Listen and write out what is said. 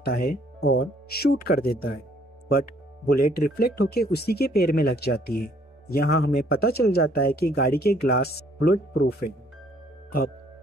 है और शूट कर देता है, but bullet reflect होके उसी के पैर में लग जाती है। यहाँ हमें पता चल जाता है कि गाड़ी के glass bullet proof है। अब।